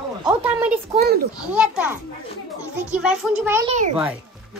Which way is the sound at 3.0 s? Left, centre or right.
Centre.